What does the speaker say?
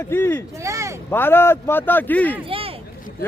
की, भारत माता की.